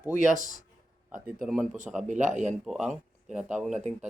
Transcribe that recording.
Puyas. At dito naman po sa kabila, ayan po ang tinatawag nating.